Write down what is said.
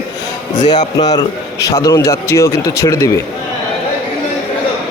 যে আপনার সাধারণ যাত্রীও কিন্তু ছেড়ে দেবে।